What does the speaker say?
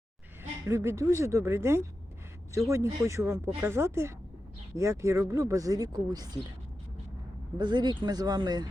Любі друзі, добрий день! Сьогодні хочу вам показати, як я роблю базилікову сіль. Базилік ми з вами